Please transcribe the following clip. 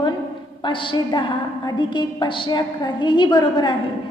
2 510 अधिक 1 511 हेही बरोबर आहे.